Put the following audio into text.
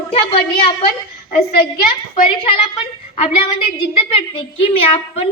मोठ्यापणी आपण सगळ्या परीक्षाला पण आपल्यामध्ये जिद्द पेटते की मी आपण.